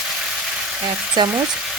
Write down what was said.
1 চামচ।